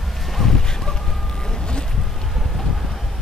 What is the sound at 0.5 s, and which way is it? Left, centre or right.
Honk, centre.